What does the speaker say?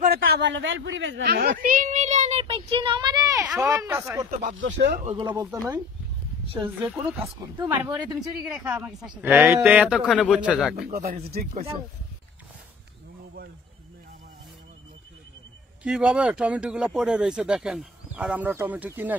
করে তা বলো, বেলপুরি বেচবে না। 3 মিলিয়নের পাইছি না আমারে। সব কাজ করতে বাধ্য সে, ওইগুলো বলতে নাই, সে যে কোনো কাজ করবে। তোমার বউরে তুমি চুরি করে খাও আমাকে শাশুড়ি। এই তো এতক্ষণে বুঝছে যাক। কথা গেছে ঠিক কইছে। কিভাবে টমেটো গুলো পড়ে রয়েছে দেখেন, আর আমরা টমেটো কিনে।